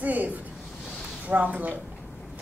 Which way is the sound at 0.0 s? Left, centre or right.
Right.